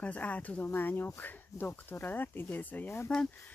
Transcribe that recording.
Az áltudományok doktora lett, idézőjelben.